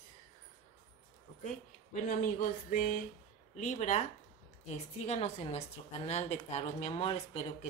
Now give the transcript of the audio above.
Ok, bueno, amigos de Libra, síganos en nuestro canal de Tarot, mi amor. Espero que